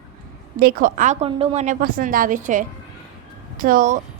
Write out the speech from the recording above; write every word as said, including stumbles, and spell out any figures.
દેખો, આ કુંડું મને પસંદ આવે છે તો.